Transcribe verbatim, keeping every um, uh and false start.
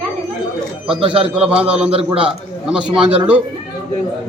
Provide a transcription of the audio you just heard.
పద్మశాలి కుల బాంధవులందరికీ కూడా నమస్సుమాంజలుడు.